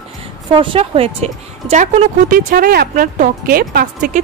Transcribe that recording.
ফর্সা হয়েছে, যা কোনো ক্ষতি ছাড়াই আপনার ত্বককে 5 থেকে